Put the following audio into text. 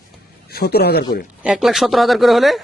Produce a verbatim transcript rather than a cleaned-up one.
সতেরো হাজার করে। এক লাখ সতেরো হাজার করে হলে।